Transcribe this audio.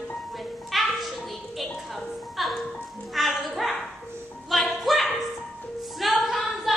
When actually it comes up out of the ground. Like grass. Snow comes up.